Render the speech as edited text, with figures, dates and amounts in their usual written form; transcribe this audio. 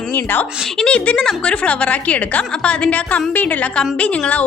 ഭംഗിയുണ്ടാവും. ഇനി ഇതിനെ നമുക്കൊരു ഫ്ലവറാക്കി എടുക്കാം. അപ്പോൾ അതിന്റെ ആ കമ്പി ഉണ്ടല്ലോ, കമ്പി നിങ്ങൾ